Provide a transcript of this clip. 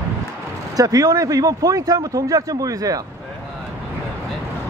자, B1A4 이번 포인트 한번 동작 좀 보여주세요.